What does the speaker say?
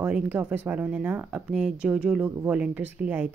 और इनके ऑफिस वालों ने ना अपने जो जो लोग वॉलंटियर्स के लिए आए।